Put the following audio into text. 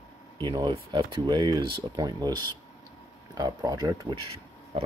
You know, if F2A is a pointless project, which I don't